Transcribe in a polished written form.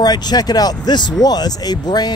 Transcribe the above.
All right, check it out. This was a brand